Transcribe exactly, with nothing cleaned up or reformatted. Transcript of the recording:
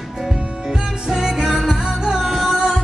냄새가 나던.